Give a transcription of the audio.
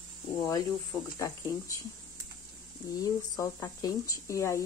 O óleo, o fogo tá quente e o sol tá quente, e aí